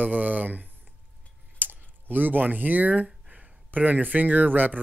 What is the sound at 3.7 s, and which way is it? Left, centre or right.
Speech, right.